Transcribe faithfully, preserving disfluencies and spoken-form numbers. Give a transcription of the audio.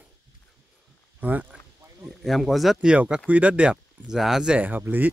Đó. Em có rất nhiều các quỹ đất đẹp, giá rẻ hợp lý.